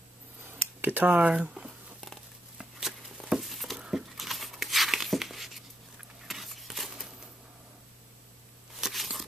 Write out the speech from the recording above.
Guitar.